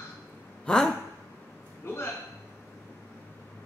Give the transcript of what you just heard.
Hả? Đúng rồi.